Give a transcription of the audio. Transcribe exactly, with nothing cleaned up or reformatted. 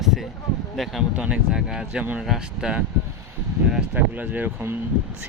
আছে দেখার মতো অনেক জায়গা, যেমন রাস্তা, রাস্তাগুলো যেরকম।